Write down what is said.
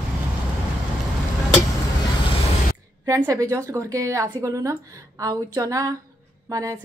Friends, ଏବେ just ଘରକେ ଆସିଗଲୁନ। ଆଉ ଚନା ମାନେ।